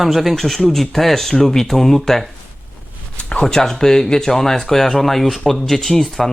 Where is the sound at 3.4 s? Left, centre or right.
Centre.